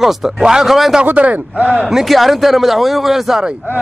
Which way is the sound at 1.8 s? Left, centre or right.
Centre.